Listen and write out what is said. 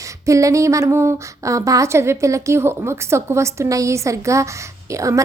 పిల్లని మనము బాగా చదివే పిల్లకి హోంవర్క్స్ తక్కువ వస్తున్నాయి, సరిగ్గా.